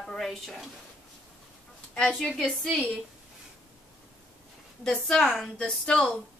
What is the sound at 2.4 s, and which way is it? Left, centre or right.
Speech, centre.